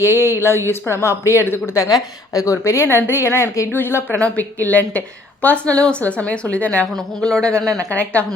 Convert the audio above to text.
ஏஐலாம் use பண்ணாமல் அப்படியே எடுத்து கொடுத்தாங்க. அதுக்கு ஒரு பெரிய நன்றி. ஏன்னா எனக்கு இண்டிவிஜுவலாக பிரணவ் பிக் இல்லைன்ட்டு பர்சனலும் சில சமயம் சொல்லி தானே ஆகணும், உங்களோட தானே நான் கனெக்ட் ஆகணும்.